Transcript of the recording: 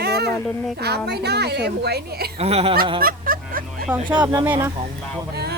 เดี๋ยวรอลุ้นเลขเรานะคะท่านผู้ชม หวยเนี่ย ของชอบนะแม่เนาะ ของ